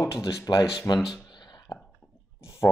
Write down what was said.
Total displacement.